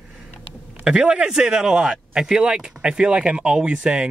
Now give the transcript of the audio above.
I feel like I say that a lot. I feel like I'm always saying